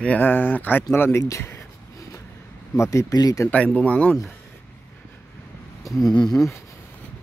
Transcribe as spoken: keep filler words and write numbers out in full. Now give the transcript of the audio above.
Kaya kahit malamig, mapipilitan tayong bumangon. Mm-hmm.